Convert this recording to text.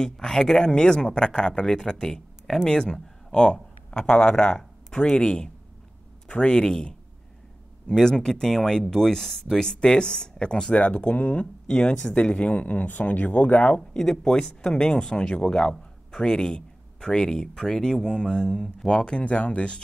A regra é a mesma para cá, para a letra T. É a mesma. Ó, a palavra pretty, pretty. Mesmo que tenham aí dois T's, é considerado como um, e antes dele vem um som de vogal e depois também um som de vogal. Pretty, pretty, pretty woman, walking down the street.